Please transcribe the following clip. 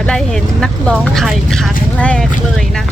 ได้เห็นนักร้องไทยครั้งแรกเลยนะ